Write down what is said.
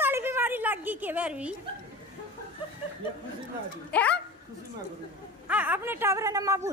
वाली बीमारी लग गई के भैरवी? हैं? अपने टाबरां ने माँ।